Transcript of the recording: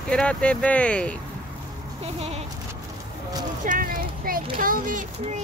Get out there, babe. You trying to stay COVID free?